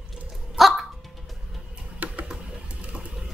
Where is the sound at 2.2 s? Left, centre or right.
Centre.